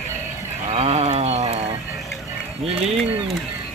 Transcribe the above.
มีลิง